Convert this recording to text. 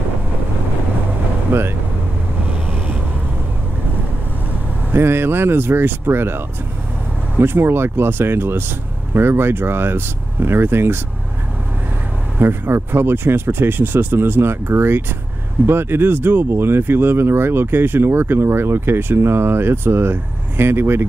But yeah, Atlanta is very spread out. Much more like Los Angeles, where everybody drives and everything's... Our public transportation system is not great, but it is doable. And if you live in the right location and work in the right location, it's a handy way to